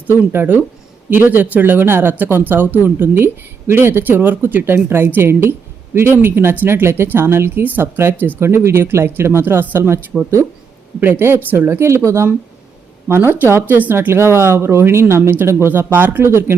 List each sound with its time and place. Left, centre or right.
0.1 s a woman's voice: right
11.0 s a woman's voice: right